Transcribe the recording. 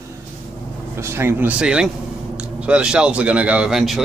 Just hanging from the ceiling. That's where the shelves are going to go eventually.